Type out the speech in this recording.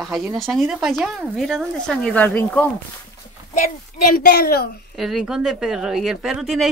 Las gallinas se han ido para allá. Mira dónde se han ido, al rincón. Del perro. El rincón de perro. Y el perro tiene ahí.